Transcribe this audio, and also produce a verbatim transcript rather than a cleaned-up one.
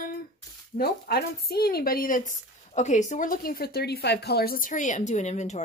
Nope, I don't see anybody that's... Okay, so we're looking for thirty-five colors. Let's hurry up and do an inventory.